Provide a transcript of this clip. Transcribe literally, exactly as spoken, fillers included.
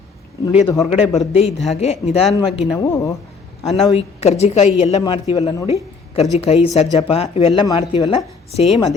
ನೋಡಿ, ಅದು ಹೊರಗಡೆ ಬರದೇ ಇದ್ದ ಹಾಗೆ ನಿಧಾನವಾಗಿ ನಾವು ನಾವು ಈ ಕರ್ಜಿಕಾಯಿ ಎಲ್ಲ ಮಾಡ್ತೀವಲ್ಲ ನೋಡಿ, ಕರ್ಜಿಕಾಯಿ, ಸಜ್ಜಪ ಇವೆಲ್ಲ ಮಾಡ್ತೀವಲ್ಲ, ಸೇಮ್ ಅದೇ.